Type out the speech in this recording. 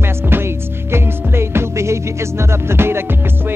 Masquerades. Games played, ill behavior is not up to date. I kick it straight.